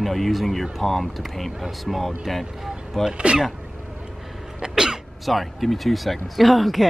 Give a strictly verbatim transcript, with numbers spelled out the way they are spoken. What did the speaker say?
You know, using your palm to paint a small dent. But yeah. Sorry, give me two seconds. Okay.